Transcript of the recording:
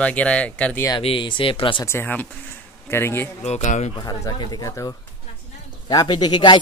वगैरह कर दिया, अभी इसे प्रसाद से हम करेंगे। लोग हमें बाहर जाके दिखाता हूँ। यहाँ पे देखिए गाइस।